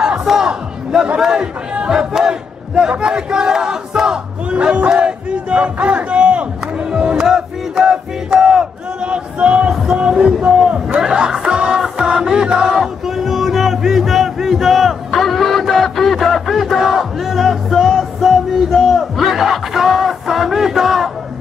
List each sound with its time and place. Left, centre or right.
0.0 s battle cry: centre
1.2 s speech: centre
1.9 s battle cry: centre
4.5 s battle cry: right
9.9 s music: centre
10.7 s a sound: centre
11.4 s music: centre
12.0 s chant: centre